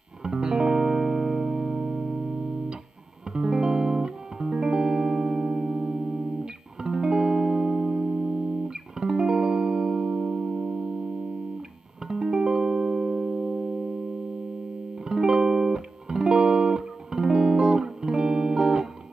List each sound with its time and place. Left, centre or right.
0.2 s music: centre
12.1 s music: centre
15.0 s music: centre